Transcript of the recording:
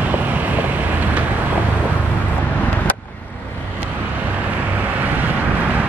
(no speech)